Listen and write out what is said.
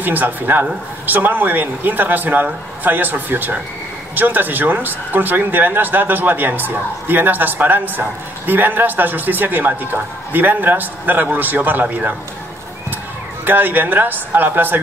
Fins al final, som el moviment internacional Fridays for Future. Juntes i junts construïm divendres de desobediència, divendres d'esperança, divendres de justícia climàtica, divendres de revolució per la vida. Cada divendres, a la plaça.